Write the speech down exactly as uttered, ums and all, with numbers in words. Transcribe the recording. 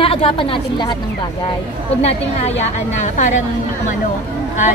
Agapan natin lahat ng bagay. Huwag nating hayaan na parang ano, ah,